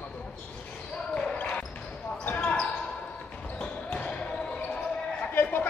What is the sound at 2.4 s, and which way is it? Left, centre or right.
Basketball bounce, left.